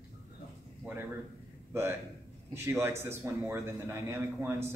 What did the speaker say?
Whatever. But she likes this one more than the dynamic one.